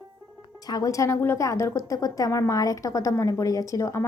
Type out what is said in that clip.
ছাগল ছানাগুলোকে আদর করতে করতে আমার মার একটা কথা মনে পড়ে যাচ্ছিলো। আমার।